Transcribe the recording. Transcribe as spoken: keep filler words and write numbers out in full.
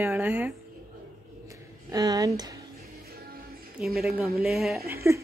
आना है। एंड ये मेरे गमले हैं।